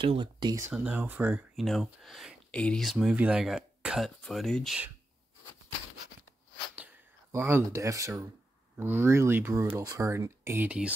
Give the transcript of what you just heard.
Still look decent though for, you know, 80s movie that got cut footage. A lot of the deaths are really brutal for an 80s.